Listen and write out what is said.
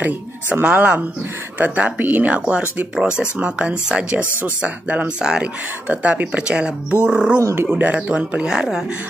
Semalam. Tetapi ini aku harus diproses, makan saja susah dalam sehari. Tetapi percayalah, burung di udara Tuhan pelihara.